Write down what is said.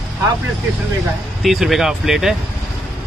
Half plate 30 रुपये का है। 30 रुपये का हाफ प्लेट है।